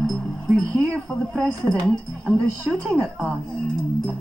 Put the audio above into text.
We're here for the president and they're shooting at us.